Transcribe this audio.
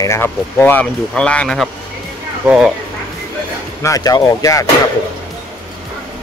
นะครับผมเพราะว่ามันอยู่ข้างล่างนะครับ ก็ น่าจะออกยากนะครับผม